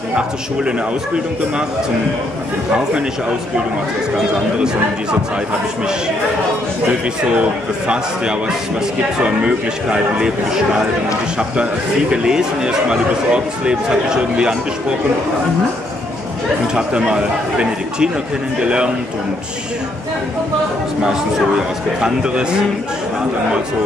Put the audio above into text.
Nach der Schule eine Ausbildung gemacht, eine kaufmännische Ausbildung, also was ganz anderes. Und in dieser Zeit habe ich mich wirklich so befasst, ja, was gibt es so an Möglichkeiten, Leben gestalten. Und ich habe da viel gelesen, erstmal über das Ordensleben, das hat mich irgendwie angesprochen. Und habe da mal Benediktiner kennengelernt und das ist meistens so ja was Bekannteres und war dann mal so.